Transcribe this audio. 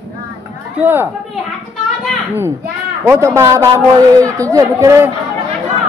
Chưa? Ừ. Ô, cho bà ngồi chính diện bên kia đi.